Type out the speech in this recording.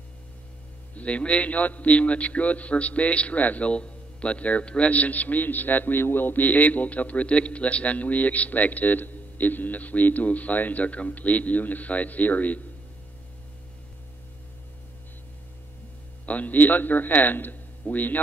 They may not be much good for space travel, but their presence means that we will be able to predict less than we expected, even if we do find a complete unified theory. On the other hand, we now